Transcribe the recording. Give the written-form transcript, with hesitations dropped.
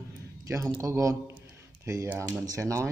chứ không có gold. Thì mình sẽ nói.